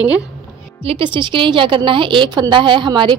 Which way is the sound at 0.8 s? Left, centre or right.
Right.